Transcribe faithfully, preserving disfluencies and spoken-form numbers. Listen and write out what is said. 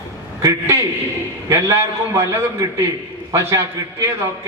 കിട്ടി, എല്ലാവർക്കും വല്ലതും കിട്ടി. പക്ഷെ ആ കിട്ടിയതൊക്കെ.